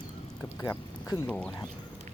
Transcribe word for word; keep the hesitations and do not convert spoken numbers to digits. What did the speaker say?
เกือบเกือบครึ่งโลนะครับ